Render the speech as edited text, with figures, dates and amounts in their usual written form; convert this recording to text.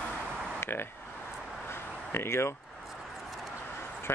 Okay. There you go. Try